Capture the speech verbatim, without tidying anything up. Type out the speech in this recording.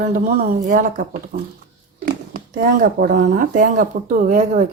ரெண்டு மூணு ஏலக்காய் போட்டுக்கோங்க. தேங்காய் போட வேணாம், தேங்காய் புட்டு வேக வைக்க.